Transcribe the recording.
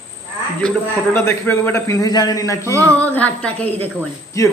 ଯେ ଗୋଟେ ଫଟୋଟା ଦେଖିବେ, ଏଟା ପିନ୍ଧେଇ ଜାଣେନି ନା କି? ଓ ଘାଟଟା କେହି ଦେଖିବନି। କିଏ?